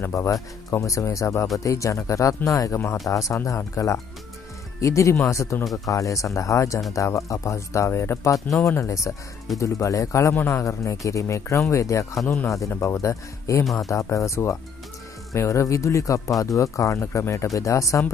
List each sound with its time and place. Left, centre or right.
0.0 s speech: left